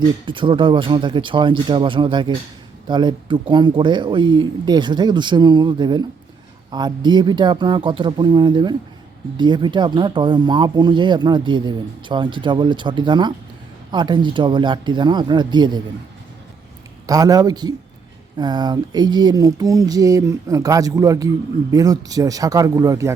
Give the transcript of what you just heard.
একটু ছোটো টবে বসানো থাকে, 6 ইঞ্চি টবে বসানো থাকে, তাহলে একটু কম করে ওই 150 থেকে 200 ml মতো দেবেন। আর ডিএপিটা আপনারা কতটা পরিমাণে দেবেন? ডিএপিটা আপনারা টবের মাপ অনুযায়ী আপনারা দিয়ে দেবেন। 6 ইঞ্চি টব হলে 6টি দানা, 8 ইঞ্চি টব হলে 8টি দানা আপনারা দিয়ে দেবেন। তাহলে হবে কি, এই যে নতুন যে গাছগুলো আর কি বের হচ্ছে, শাখারগুলো আর কি।